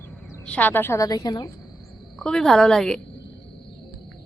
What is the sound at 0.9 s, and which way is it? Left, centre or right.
Speech, left.